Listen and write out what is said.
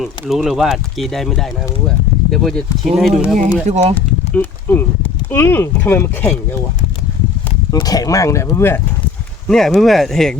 รู้เลยว่ากินได้ไม่ได้นะเพื่อนๆเดี๋ยวผมจะชิ้นให้ดูนะเพื่อน ทุกคน ๆทำไมมันแข็งจังวะ มันแข็งมากเลยเพื่อนๆเนี่ยเพื่อนๆเห็น